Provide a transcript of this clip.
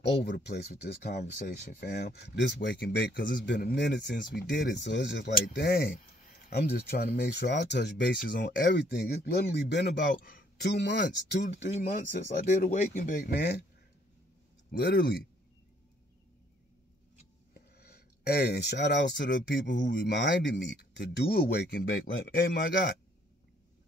Over the place with this conversation, fam. This wake and bake, because it's been a minute since we did it. So it's just like, dang, I'm just trying to make sure I touch bases on everything. It's literally been about 2 months, 2 to 3 months since I did a wake and bake, man. Literally. Hey, and shout outs to the people who reminded me to do a wake and bake. Like, hey, my God.